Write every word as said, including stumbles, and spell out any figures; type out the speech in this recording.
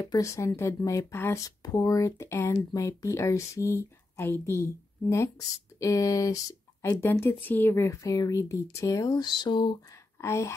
I presented my passport and my P R C I D. Next is identity referee details. So I